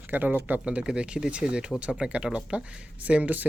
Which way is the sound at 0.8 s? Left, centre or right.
Right.